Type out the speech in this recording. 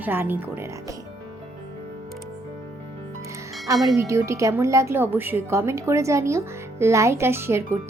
রানী করে রাখে। আমার ভিডিওটি কেমন লাগলো অবশ্যই কমেন্ট করে জানিও, লাইক আর শেয়ার করতে।